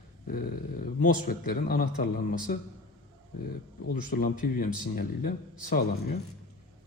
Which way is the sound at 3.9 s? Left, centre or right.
Left.